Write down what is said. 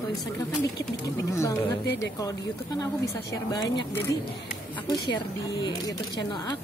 Instagram kan dikit-dikit dikit banget ya. Jadi kalau di YouTube kan aku bisa share banyak. Jadi aku share di YouTube channel aku.